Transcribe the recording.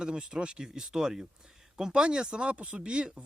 Трошки в історію. Компанія сама по собі.